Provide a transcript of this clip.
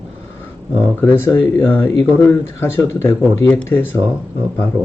그래서 이거를 하셔도 되고 React에서 바로.